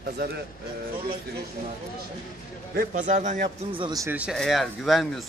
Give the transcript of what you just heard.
Pazarı gösteriyor şimdi arkadaşlar. Ve pazardan yaptığımız alışverişe eğer güvenmiyorsanız.